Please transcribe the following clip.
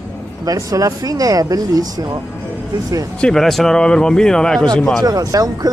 Verso la fine è bellissimo. Sì. Sì, per essere una roba per bambini non è così male. Giuro, è un